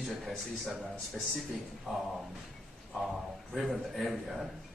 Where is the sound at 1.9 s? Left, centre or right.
Centre.